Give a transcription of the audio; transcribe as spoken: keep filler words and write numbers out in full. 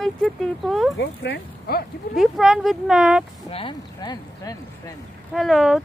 Meet you, Tipu. Go friend. Oh, Tipu. Be friend with Max. Friend, friend, friend, friend. Hello.